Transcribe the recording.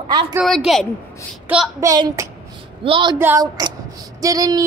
After again, got banned, logged out, didn't.